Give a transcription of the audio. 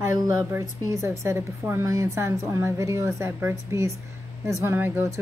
I love Burt's Bees. I've said it before a million times on my videos that Burt's Bees is one of my go-to.